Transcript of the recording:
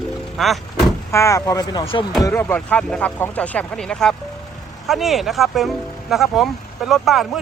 นะถ้าพอเป็นพี่น้องชมโดยรอบรถคันนะครับของเจ้าแชมป์คันนี้นะครับ คันนี้นะครับเป็นนะครับผมเป็นรถบ้านมือ